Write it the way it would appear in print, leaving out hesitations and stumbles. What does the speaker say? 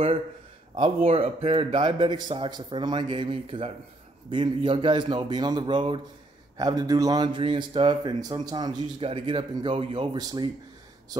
I wore a pair of diabetic socks a friend of mine gave me because you guys know, being on the road, having to do laundry and stuff, and sometimes you just got to get up and go. You oversleep. So